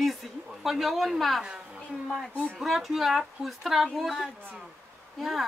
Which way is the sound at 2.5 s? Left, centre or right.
Centre.